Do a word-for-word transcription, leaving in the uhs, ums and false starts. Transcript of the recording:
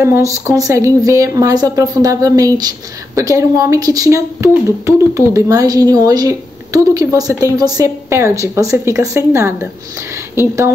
Irmãos conseguem ver mais aprofundadamente, porque era um homem que tinha tudo, tudo, tudo. Imagine hoje, tudo que você tem, você perde, você fica sem nada. Então,